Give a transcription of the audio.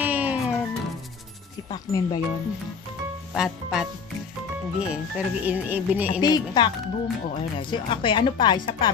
Si Pac-Man ba yun? Pat, pat. Hindi eh. Pero Tic, tac, boom. Oh, ano. Okay, ano pa? Isa pa.